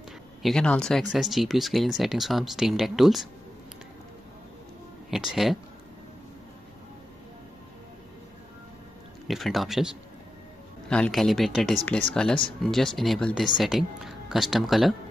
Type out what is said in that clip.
You can also access GPU scaling settings from Steam Deck Tools. It's here. Different options. Now I'll calibrate the display's colors. Just enable this setting, custom color.